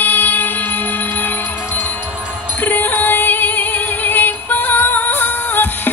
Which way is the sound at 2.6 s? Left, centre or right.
Left.